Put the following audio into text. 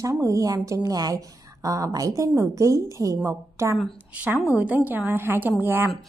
60 gram trên ngày, 7 đến 10 kg thì 160 đến 200 gram.